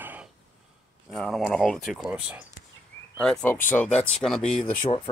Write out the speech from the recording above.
I don't want to hold it too close. All right, folks, so that's going to be the short